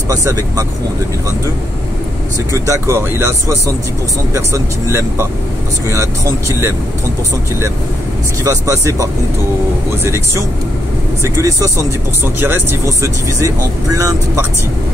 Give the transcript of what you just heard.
Se passer avec Macron en 2022, c'est que d'accord, il a 70% de personnes qui ne l'aiment pas, parce qu'il y en a 30 qui l'aiment, 30% qui l'aiment. Ce qui va se passer par contre aux élections, c'est que les 70% qui restent, ils vont se diviser en plein de partis.